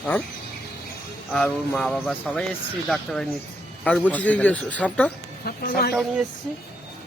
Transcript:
আর? আর ওর মা বাবা সবাই এসেছি ডাক্তার বাড়ি নিতে। আর বলছি যে সাপটা? সাপটাও নিয়ে এসেছি।